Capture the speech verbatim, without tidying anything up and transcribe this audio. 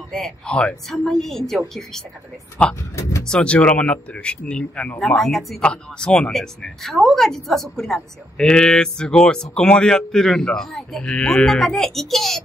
で、はい。さんまんえん以上寄付した方です。あ、そのジオラマになってる、にあの、名前がついてるのは。まあ、そうなんですね。顔が実はそっくりなんですよ。えー、すごい。そこまでやってるんだ。はい。で、真ん中で、行け。